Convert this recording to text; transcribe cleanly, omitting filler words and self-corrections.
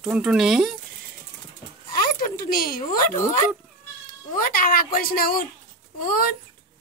টুনটুনি, এই টুনটুনি, উঠ উঠ উঠ, আর রাগ করিস না, উঠ উঠ।